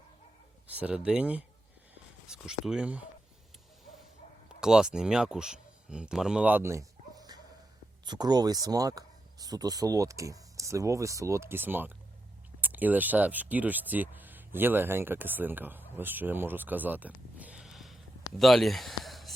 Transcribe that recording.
Всередині скуштуємо. Класний м'якуш, мармеладний, цукровий смак, суто солодкий, сливовий солодкий смак. І лише в шкірочці є легенька кислинка. Ось що я можу сказати. Далі.